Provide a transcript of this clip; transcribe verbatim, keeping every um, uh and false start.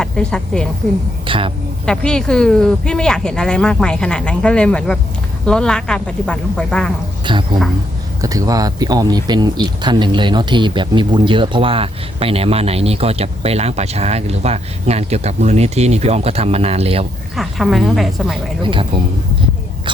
ได้ชัดเจนขึ้น ครับ แต่พี่คือพี่ไม่อยากเห็นอะไรมากมายขนาดนั้นก็เลยเหมือนแบบลดละการปฏิบัติลงไปบ้าง ครับผม ค่ะ ก็ถือว่าพี่อ้อมนี่เป็นอีกท่านหนึ่งเลยเนาะที่แบบมีบุญเยอะเพราะว่าไปไหนมาไหนนี่ก็จะไปล้างป่าช้าหรือว่างานเกี่ยวกับมูลนิธินี่พี่อ้อมก็ทำมานานแล้ว ค่ะทำมาตั้งแต่สมัยวัยรุ่น นะครับผม